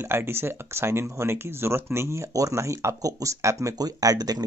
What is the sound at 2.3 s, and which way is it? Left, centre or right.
Speech, right.